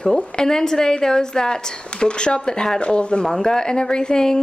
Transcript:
Cool. And then today there was that bookshop that had all of the manga and everything.